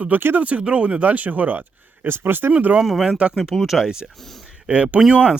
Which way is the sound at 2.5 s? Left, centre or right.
Right.